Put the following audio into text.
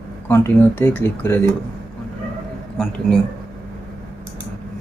কন্টিনিউতে ক্লিক করে দিব। কন্টিনিউ।